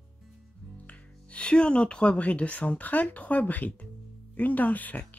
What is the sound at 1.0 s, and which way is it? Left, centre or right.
Speech, left.